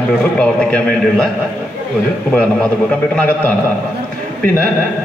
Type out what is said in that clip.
Computer പ്രവർത്തിക്കാൻ വേണ്ടിയുള്ള ഒരു ഉപകരണം മദർ ബോർഡ് കമ്പ്യൂട്ടറിനകത്താണ്. പിന്നെ.